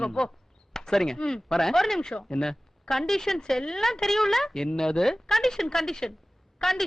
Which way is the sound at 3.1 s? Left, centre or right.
Centre.